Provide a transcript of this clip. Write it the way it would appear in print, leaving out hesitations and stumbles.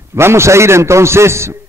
Vamos a ir entonces.